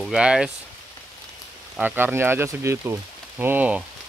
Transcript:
Guys, akarnya aja segitu. Oh.